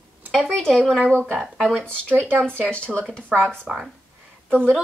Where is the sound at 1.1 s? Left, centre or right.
Left.